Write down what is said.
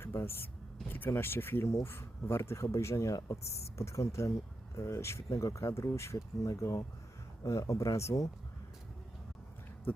Chyba z kilkanaście filmów wartych obejrzenia pod kątem świetnego kadru, świetnego obrazu. Do